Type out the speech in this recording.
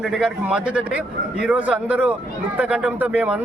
రెడ్డి గారికి మద్దతు ఈ రోజు అందరూ ముక్త కంఠంతో మేము.